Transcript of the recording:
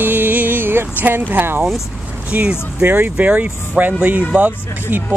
10 pounds. He's very, very friendly, loves people.